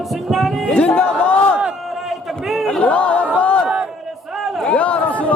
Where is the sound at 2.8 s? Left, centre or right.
Left.